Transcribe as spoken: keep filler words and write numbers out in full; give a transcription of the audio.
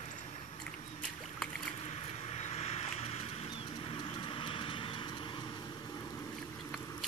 (no speech)